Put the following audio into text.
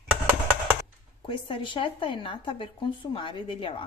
Questa ricetta è nata per consumare degli avanzi.